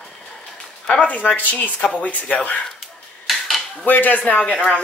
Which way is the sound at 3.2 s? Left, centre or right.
Centre.